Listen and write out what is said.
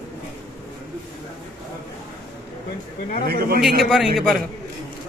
இங்க பாருங்க, இங்க பாருங்க.